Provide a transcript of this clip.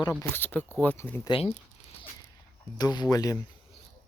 Вчора був спекотний день. Доволі.